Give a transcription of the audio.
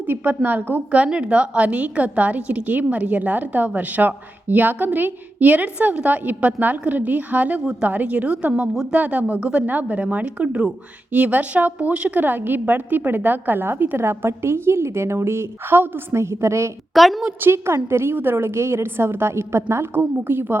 24 ಕನ್ನಡದ ಅನೇಕ ತಾರೆಯರಿಗೆ ಮರೆಯಲಾರದ ವರ್ಷ. ಯಾಕಂದ್ರೆ 2024ರಲ್ಲಿ ಹಲವು ತಾರೆಯರು ತಮ್ಮ ಮುದ್ದಾದ ಮಗುವನ್ನ ಬರಮಾಡಿಕೊಂಡ್ರು. ಈ ವರ್ಷ ಪೋಷಕರಾಗಿ ಬಡ್ತಿ ಪಡೆದ ಕಲಾವಿದರ ಪಟ್ಟಿ ಎಲ್ಲಿದೆ ನೋಡಿ. ಹೌದು ಸ್ನೇಹಿತರೆ, ಕಣ್ಮುಚ್ಚಿ ಕಣ್ತೆರೆಯುವುದರೊಳಗೆ 2024 ಮುಗಿಯುವ.